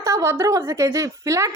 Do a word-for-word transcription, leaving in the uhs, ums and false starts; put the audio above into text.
তাও ভদ্র মধ্যে থেকে, এই যে ফ্ল্যাট।